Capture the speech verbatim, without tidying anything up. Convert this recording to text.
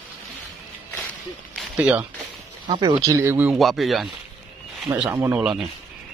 Apik ya. Apik yo cilike kuwi apik ya. Mek sakmono lane.